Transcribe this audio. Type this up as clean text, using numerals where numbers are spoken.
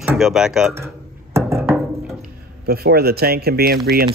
Can go back up. Before the tank can be